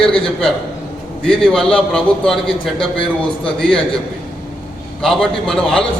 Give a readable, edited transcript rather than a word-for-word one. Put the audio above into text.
చెప్పారు, దీనివల్ల ప్రభుత్వానికి చెడ్డ పేరు వస్తుంది అని చెప్పి. కాబట్టి మనం ఆలోచించాలి.